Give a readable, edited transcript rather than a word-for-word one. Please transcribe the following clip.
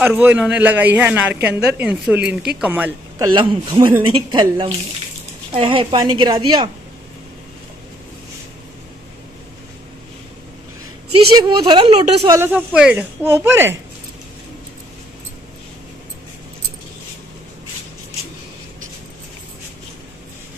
और वो इन्होंने लगाई है अनार के अंदर इंसुलिन की कमल, कलम, कमल नहीं कलम। अरे है पानी गिरा दिया। शीशे वो था ना लोटस वाला सा पेड़, वो ऊपर है।